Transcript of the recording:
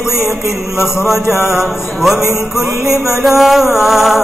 ضيق مخرجا، ومن كل بلاء.